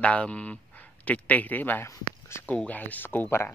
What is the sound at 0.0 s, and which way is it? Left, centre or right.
Speech, left.